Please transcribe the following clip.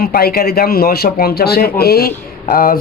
পাইকারি দাম 950-এ এই।